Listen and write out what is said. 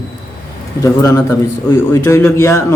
এটা পুরানা তাবিজ। ওইটা হইল গিয়া।